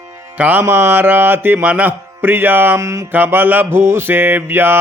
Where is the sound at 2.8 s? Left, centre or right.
Right.